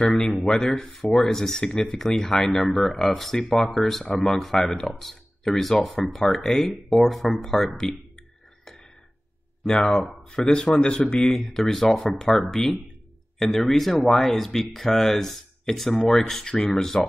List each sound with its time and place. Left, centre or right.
0.0 s speech: centre
9.7 s speech: centre